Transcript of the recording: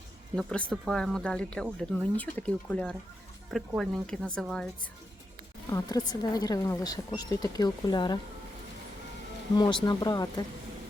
Ну, приступаємо далі для огляду. Ну нічого, такі окуляри. Прикольненькі називаються. А, 39 гривень лише коштують такі окуляри. Можна брати.